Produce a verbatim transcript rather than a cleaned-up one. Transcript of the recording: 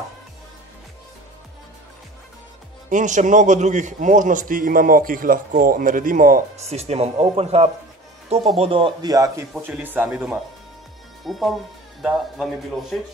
In še mnogo drugih možnosti imamo, ki jih lahko naredimo s sistemom OpenHub, to pa bodo dijaki počeli sami doma. Upam, da vam je bilo všeč.